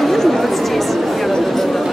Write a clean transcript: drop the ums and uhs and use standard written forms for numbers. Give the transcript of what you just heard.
Вот здесь.